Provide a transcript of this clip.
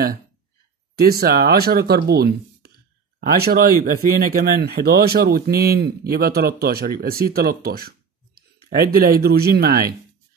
9 10 كربون، 10 يبقى في هنا كمان 11 و2 يبقى 13، يبقى C 13. عد الهيدروجين معايا.